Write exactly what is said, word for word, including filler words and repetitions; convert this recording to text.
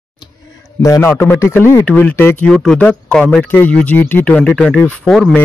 Then automatically it will take you to the COMEDK U G E T twenty twenty-four main.